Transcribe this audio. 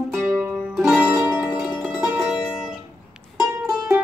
(no speech)